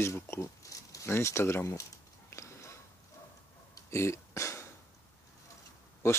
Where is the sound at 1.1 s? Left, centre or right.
Left.